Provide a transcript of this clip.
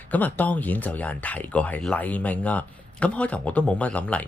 咁啊，當然就有人提過係黎明啊。咁開頭我都冇乜諗黎。